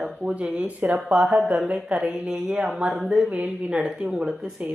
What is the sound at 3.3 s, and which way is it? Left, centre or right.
Speech, right.